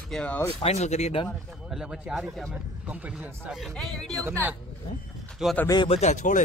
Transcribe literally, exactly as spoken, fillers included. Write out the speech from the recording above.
કે હવે ફાઇનલ કરીએ, ડન. એટલે પછી આ રીતે અમે કોમ્પિટિશન સ્ટાર્ટ કરી. તમને જો અત્યારે બે બધા છોડે.